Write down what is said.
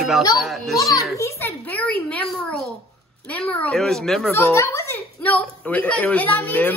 About that this year. He said very memorable. Memorable. It was memorable. So that wasn't, no. It was that means.